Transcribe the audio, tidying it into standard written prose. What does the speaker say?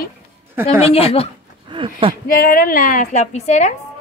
También llegó. Llegaron las lapiceras.